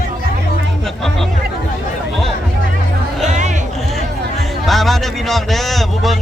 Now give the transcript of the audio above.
มา มาเด้อพี่น้องเด้อ ผู้เบิ่ง